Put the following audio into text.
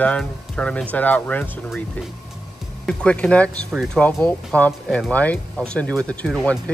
Done, turn them inside out, rinse and repeat. Two quick connects for your 12 volt pump and light. I'll send you with a 2-to-1.